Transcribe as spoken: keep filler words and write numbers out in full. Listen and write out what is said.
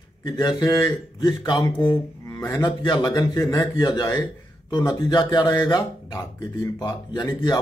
कि जैसे जिस काम को मेहनत या लगन से न किया जाए तो नतीजा क्या रहेगा, ढाक के तीन पात। यानी कि आप।